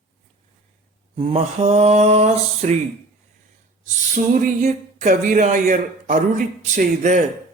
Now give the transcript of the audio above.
மகாஸ்ரீ சூரிய கவிராயர் அருளிச் செய்த.